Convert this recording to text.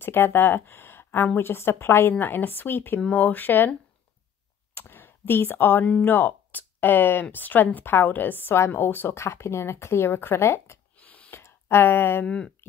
Together, and we're just applying that in a sweeping motion. These are not strength powders, so I'm also capping in a clear acrylic.